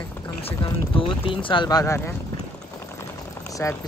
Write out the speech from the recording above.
कम से कम 2-3 साल बाद आ रहे हैं शायद।